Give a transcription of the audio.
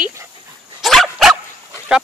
Drop.